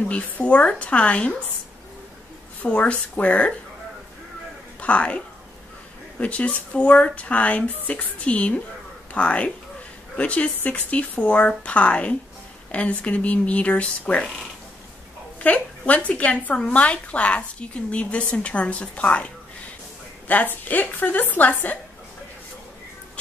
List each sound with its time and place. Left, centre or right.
0.1 s a woman's voice: centre
2.6 s a woman's voice: centre
4.7 s a woman's voice: centre
15.4 s a woman's voice: centre